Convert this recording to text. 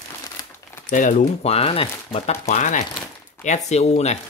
Đây là lúm khóa này, bật tắt khóa này, SCU này.